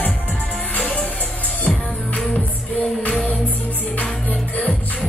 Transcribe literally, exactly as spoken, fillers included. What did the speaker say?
Now the room is spinning, tipsy off that good.